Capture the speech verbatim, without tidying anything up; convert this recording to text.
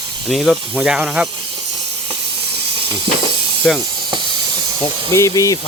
อันนี้รถหัวยาวนะครับ เครื่อง หก บี บี.